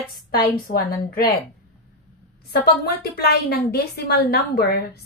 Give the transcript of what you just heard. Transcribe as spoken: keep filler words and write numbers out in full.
Times one hundred. Sa pag-multiply ng decimal number